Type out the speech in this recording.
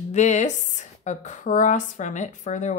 This across from it, further